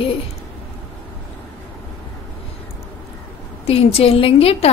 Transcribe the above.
3 chain लेंगे।